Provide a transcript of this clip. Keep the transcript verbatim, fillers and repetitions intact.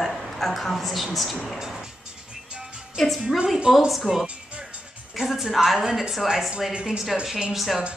A composition studio. It's really old school. Because it's an island, it's so isolated, things don't change so.